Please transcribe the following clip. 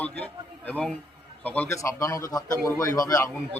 এবং সকলকে সাবধান হতে থাকতে বলবো। এইভাবে আগুন।